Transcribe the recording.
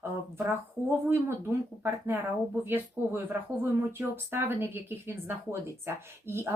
Враховуємо думку партнера обов'язково, і враховуємо ті обставини, в яких він знаходиться. І